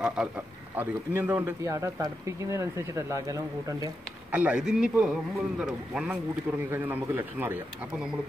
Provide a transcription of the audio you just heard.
അധികം. ഇനി എന്താ ഉണ്ട്? ഈ അട തടുപ്പിക്കുന്നതിനനുസരിച്ചിട്ടല്ല അകലം കൂട്ടണ്ടേ? അല്ല, ഇതിനിപ്പോൾ നമ്മൾ എന്താ പറയുക, വണ്ണം കൂട്ടി തുടങ്ങിക്കഴിഞ്ഞാൽ നമുക്ക് ലക്ഷണം അറിയാം. അപ്പോൾ നമ്മൾ